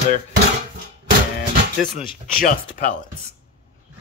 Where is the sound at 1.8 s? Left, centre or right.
Left.